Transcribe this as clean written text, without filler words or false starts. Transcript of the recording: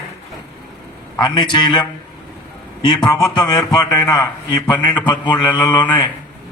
అన్ని చేయలేం. ఈ ప్రభుత్వం ఏర్పాటైన ఈ 12-13 నెలల్లోనే.